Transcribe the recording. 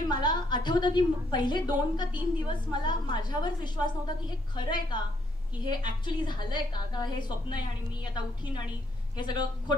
मला आठवतं की पहिले 2 का 3 दिवस मला माझ्यावरच विश्वास नव्हता की हे खरं आहे का, की हे ॲक्च्युली झालंय का, का हे स्वप्न आहे आणि मी आता उठीन आणि हे सगळं खोटं.